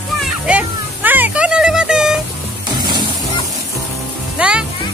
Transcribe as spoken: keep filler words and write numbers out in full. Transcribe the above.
Eh, naik kono lewate. Nah.